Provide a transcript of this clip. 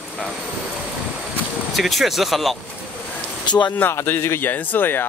啊，这个确实很老，砖呐的这个颜色呀。